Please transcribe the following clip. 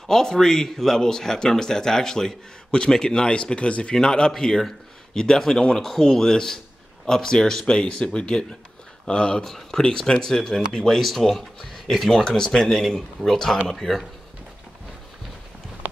All three levels have thermostats actually, which make it nice because if you're not up here, you definitely don't want to cool this upstairs space. It would get pretty expensive and be wasteful if you weren't going to spend any real time up here.